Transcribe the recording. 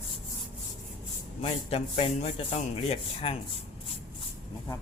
ไม่จำเป็นว่าจะต้องเรียกช่าง นะครับ